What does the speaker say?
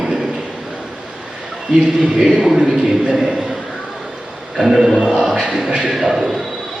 ಈ ರೀತಿ ಹೇಳಿಕೊಳ್ಳುವಿಕೆಯಿಂದಲೇ ಕನ್ನಡವನ್ನು ಆಕ್ಷೇಪ ಆಗೋದು.